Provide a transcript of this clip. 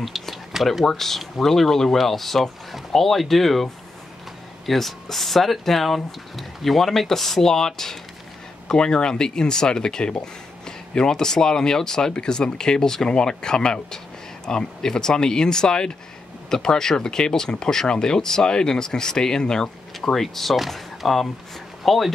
But it works really, really well. So all I do is set it down. You want to make the slot going around the inside of the cable. You don't want the slot on the outside because then the cable's going to want to come out. If it's on the inside, the pressure of the cable is going to push around the outside and it's going to stay in there great. So all I